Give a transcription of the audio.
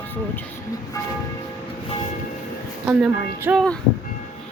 Там нема нічого.